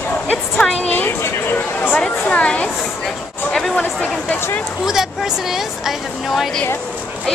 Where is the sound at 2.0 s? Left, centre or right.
Centre.